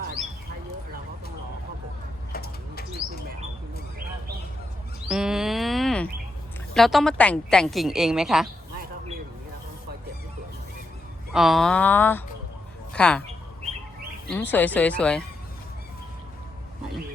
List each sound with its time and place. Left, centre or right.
2.3 s bird flight: left
5.0 s a sound: centre
6.7 s a woman's voice: centre
11.3 s a woman's voice: centre
14.3 s a woman's voice: centre